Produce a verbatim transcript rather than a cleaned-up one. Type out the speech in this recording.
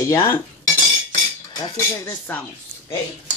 Ya casi regresamos, ¿ok?